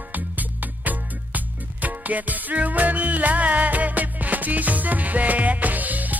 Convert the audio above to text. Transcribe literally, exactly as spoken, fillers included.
Get through in life, teach them that.